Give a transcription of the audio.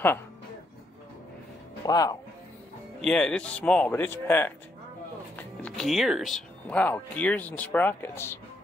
Huh. Wow. Yeah, it is small, but it's packed. Gears. Wow, gears and sprockets.